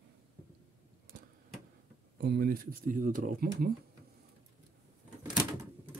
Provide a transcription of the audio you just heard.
Und wenn ich jetzt die hier so drauf mache, ne?